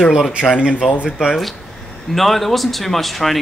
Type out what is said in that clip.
There a lot of training involved with Bailey? No, there wasn't too much training.